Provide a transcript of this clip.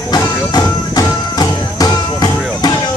Real. Real.